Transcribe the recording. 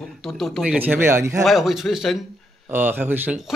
都那个前辈啊，你看我还会吹笙，还会笙。会。